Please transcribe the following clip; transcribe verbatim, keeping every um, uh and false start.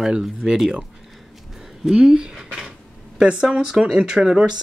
El video. Y empezamos con entrenador.